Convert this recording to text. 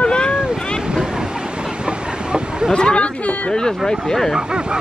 That's crazy. They're just right there.